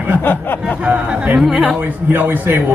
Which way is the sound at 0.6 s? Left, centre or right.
Centre.